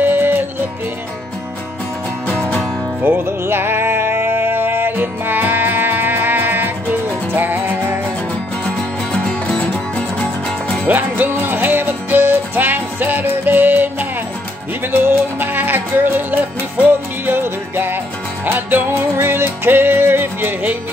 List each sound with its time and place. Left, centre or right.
0.0 s music: right
3.0 s music: right
9.1 s music: centre
10.9 s music: right